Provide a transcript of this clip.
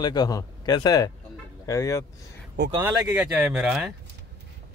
हाँ, कैसा है? खैरियत। वो कहाँ लेके गया चाय मेरा है?